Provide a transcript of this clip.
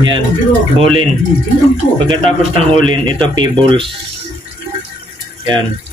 Yan, Holin. Pagkatapos ng Holin, ito Pebbles. Yan.